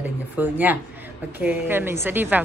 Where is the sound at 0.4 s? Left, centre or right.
Centre.